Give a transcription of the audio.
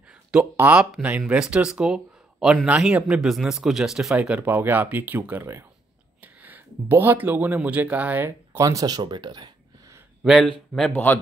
तो आप ना इन्वेस्टर्स को और ना ही अपने बिजनेस को जस्टिफाई कर पाओगे आप ये क्यों कर रहे हो। बहुत लोगों ने मुझे कहा है कौन सा शो बेटर है। मैं बहुत